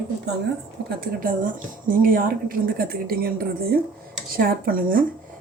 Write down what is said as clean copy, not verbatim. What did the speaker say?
கொடுப்பாங்க. அப்போ கற்றுக்கிட்டது தான். நீங்கள் யார்கிட்டேருந்து கற்றுக்கிட்டீங்கன்றதையும் ஷேர் பண்ணுங்கள்.